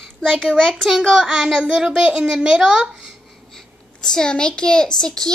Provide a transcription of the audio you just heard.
Like a rectangle and a little bit in the middle to make it secure.